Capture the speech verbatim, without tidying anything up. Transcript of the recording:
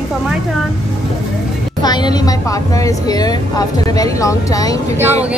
For my turn. Finally, my partner is here after a very long time. क्योंकि